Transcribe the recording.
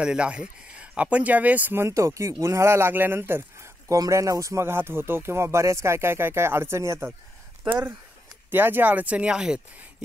झालेला आहे. आपण ज्यावेळेस म्हणतो की उन्हाळा लागल्यानंतर कोंबड्यांना उष्माघात होतो किंवा बऱ्याच काय काय काय काय अडचणी येतात, तर त्या ज्या अडचणी आहेत.